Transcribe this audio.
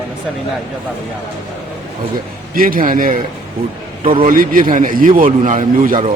24နာရီပြသလို့ရပါတယ်။ ဟုတ်ကဲ့ပြင်းထန်တဲ့ဟိုတော်တော်လေးပြင်းထန်တဲ့အရေးပေါ်လူနာမျိုးကြတော့။